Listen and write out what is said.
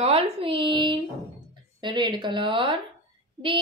Dolphin. Red color.